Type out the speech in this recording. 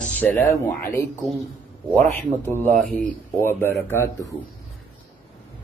Assalamu alaikum warahmatullahi wabarakatuh.